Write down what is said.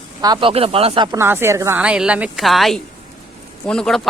பாப்பாவுக்கு இந்த பழம் சாப்பிடணும்னு ஆசையாக இருக்குதான். ஆனால் எல்லாமே காய், ஒன்று கூட.